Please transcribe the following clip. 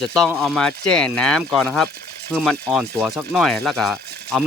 จะต้องเอามาแจ้น้ำก่อนนะครับ หื้อมันอ่อนตั๋วสักหน่อย แล้วก็เอา